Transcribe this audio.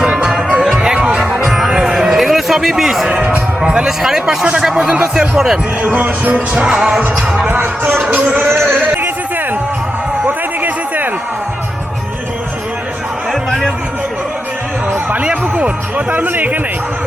এগুলো সবই 20। তাহলে 550 টাকা পর্যন্ত সেল করেন। থেকে এসেছেন? কোথায় থেকে এসেছেন? ও, বালিয়াপুকুর। ও, তার মানে এখানে।